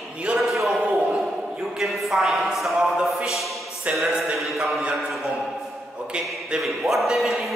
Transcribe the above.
Near to your home, you can find some of the fish sellers. They will come near to your home. Okay, they will, what they will